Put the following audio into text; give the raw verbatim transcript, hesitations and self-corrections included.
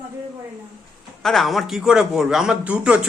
নজরে পড়ে না। আরে আমার কি করে পড়বে, আমার দুটো।